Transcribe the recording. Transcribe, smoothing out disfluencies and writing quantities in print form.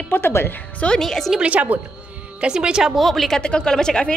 Portable. So ni kat sini boleh cabut. Kat sini boleh cabut, boleh katakan kalau macam Kak Ferry.